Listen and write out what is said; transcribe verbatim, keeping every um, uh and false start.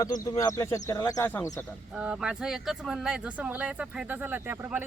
तुम्ही आपल्या शेतकऱ्याला काय सांगू शकाल? अ, माझं एकच म्हणणं आहे, जसं मला याचा फायदा झाला त्याप्रमाणे.